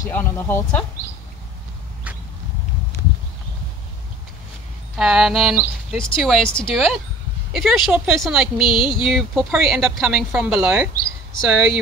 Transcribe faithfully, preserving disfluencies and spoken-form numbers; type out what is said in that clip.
On on the halter. And then there's two ways to do it. If you're a short person like me, you will probably end up coming from below. So you